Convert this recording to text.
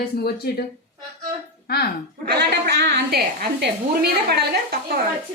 నువ్వు వచ్చి ఇటు. అలాంటప్పుడు అంతే అంతే, బూరు మీద పడాలి కానీ తక్కువ.